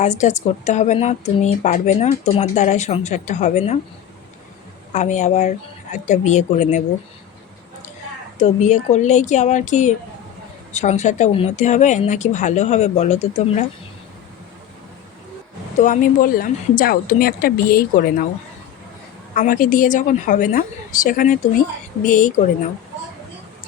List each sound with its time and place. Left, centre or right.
0.0 s speech: left
4.9 s speech: left
8.4 s speech: left
15.8 s speech: left
19.4 s speech: left